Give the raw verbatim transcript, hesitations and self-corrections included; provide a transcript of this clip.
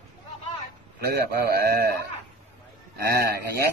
ភ្លឺបើអឺអាឃើញទេ?